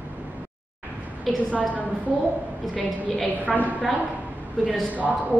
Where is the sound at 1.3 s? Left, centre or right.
Centre.